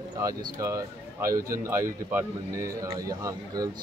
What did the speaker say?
आज इसका आयोजन आयुष डिपार्टमेंट ने यहाँ गर्ल्स।